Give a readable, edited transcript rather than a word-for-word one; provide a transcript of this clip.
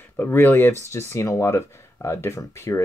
But really, I've just seen a lot of different purists.